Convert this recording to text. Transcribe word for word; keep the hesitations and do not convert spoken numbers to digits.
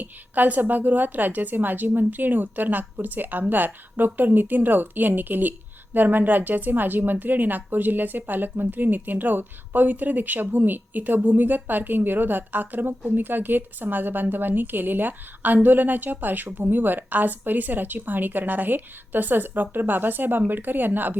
काल सभागृहात राज्याचे माजी मंत्री आणि उत्तर नागपूरचे आमदार डॉक्टर नितीन राऊत यांनी केली. दरम्यान, राज्याचे माजी मंत्री आणि नागपूर जिल्ह्याचे पालकमंत्री नितीन राऊत पवित्र दीक्षाभूमी इथं भूमिगत पार्किंग विरोधात आक्रमक भूमिका घेत समाजबांधवांनी केलेल्या आंदोलनाच्या पार्श्वभूमीवर आज परिसराची पाहणी करणार आहे. तसंच डॉक्टर बाबासाहेब आंबेडकर यांना.